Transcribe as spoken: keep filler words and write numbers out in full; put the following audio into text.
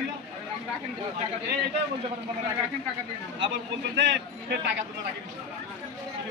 এটাই বলতে পারেন, রাখেন টাকা দিয়ে। আবার বলবেন যে টাকা তুলে রাখেন।